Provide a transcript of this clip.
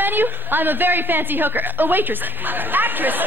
Menu? I'm a very fancy hooker, a waitress, actress.